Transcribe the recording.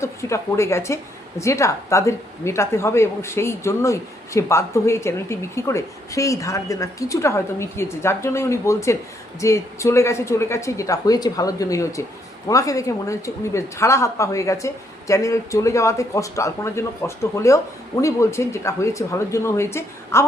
কিছুটা করে গেছে, যেটা তাদের মেটাতে হবে এবং সেই জন্যই সে বাধ্য হয়ে চ্যানেলটি বিক্রি করে সেই ধার দেনা কিছুটা হয়তো মিটিয়েছে। যার জন্যই উনি বলছেন যে চলে গেছে চলে গেছে, যেটা হয়েছে ভালোর জন্যই হয়েছে। ওনাকে দেখে মনে হচ্ছে উনি বেশ ঝাড়া হাত পা হয়ে গেছে। চ্যানেল চলে যাওয়াতে কষ্ট, আলপনার জন্য কষ্ট হলেও উনি বলছেন যেটা হয়েছে ভালোর জন্য হয়েছে। আবার।